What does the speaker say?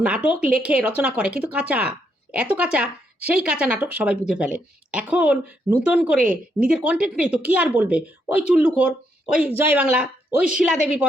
নাটক লেখে, রচনা করে, কিন্তু কাঁচা, এত কাঁচা, সেই কাঁচা নাটক সবাই বুঝে ফেলে। এখন নূতন করে নিজের কন্টেন্ট নেই তো কী আর বলবে? ওই চুল্লুখোর, ওই জয় বাংলা, ওই শিলাদেবী।